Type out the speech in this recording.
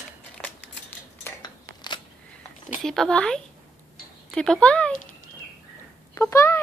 We say bye-bye. Say bye-bye. Bye-bye.